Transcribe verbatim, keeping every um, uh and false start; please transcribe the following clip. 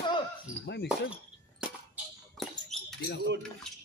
May may serve. Di lang.